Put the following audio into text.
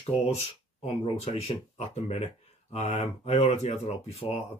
Gauze on rotation at the minute. I already had it out before.